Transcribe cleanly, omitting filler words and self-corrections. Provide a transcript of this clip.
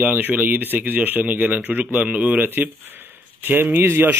Yani şöyle 7-8 yaşlarına gelen çocuklarını öğretip temyiz yaş.